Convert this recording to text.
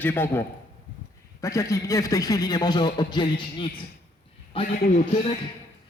Mogło. Tak jak i mnie w tej chwili nie może oddzielić nic. Ani mój uczynek,